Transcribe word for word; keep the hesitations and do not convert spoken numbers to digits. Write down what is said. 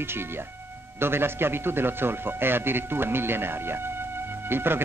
Sicilia, dove la schiavitù dello zolfo è addirittura millenaria. Il programma.